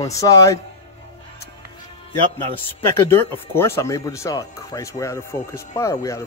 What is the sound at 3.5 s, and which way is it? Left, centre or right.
Speech, centre.